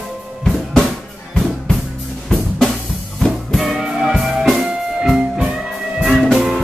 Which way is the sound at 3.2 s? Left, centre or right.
Centre.